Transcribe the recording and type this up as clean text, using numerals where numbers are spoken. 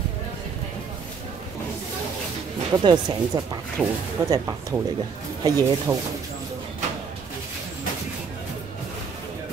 嗰度有成隻白兔，嗰隻係白兔嚟嘅，係野兔。